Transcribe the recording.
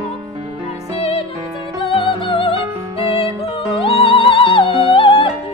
突然醒来在大大的光。